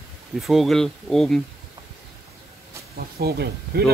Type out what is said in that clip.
Die Vogel oben. Was Vogel? Hühner.